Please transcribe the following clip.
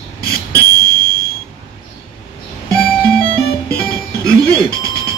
Nee.